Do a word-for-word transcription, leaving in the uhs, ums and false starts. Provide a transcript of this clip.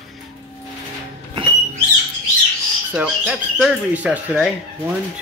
So that's third recess today. One,